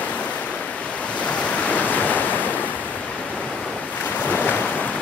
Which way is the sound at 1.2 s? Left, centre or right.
Left.